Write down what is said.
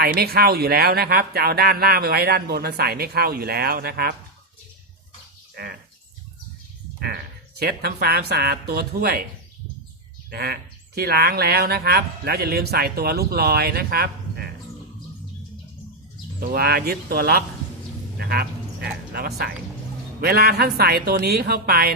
ไม่เข้าอยู่แล้วนะครับ จะเอาด้านล่างไปไว้ด้านบนมันใส่ไม่เข้าอยู่แล้วนะครับ เช็ดทำความสะอาดตัวถ้วย นะฮะที่ล้างแล้วนะครับ แล้วอย่าลืมใส่ตัวลูกลอยนะครับ ตัวยึดตัวล็อก นะครับ แล้วก็ใส่ เวลาท่านใส่ตัวนี้เข้าไป